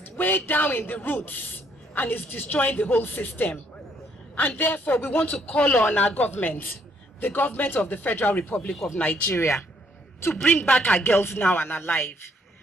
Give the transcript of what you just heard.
Way down in the roots and is destroying the whole system. And therefore, we want to call on our government, the government of the Federal Republic of Nigeria, to bring back our girls now and alive.